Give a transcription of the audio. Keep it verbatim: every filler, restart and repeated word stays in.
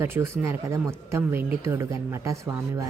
ఇక్కడ చూస్తున్నారు కదా, మొత్తం వెండి తొడుగు అనమాట స్వామివారి.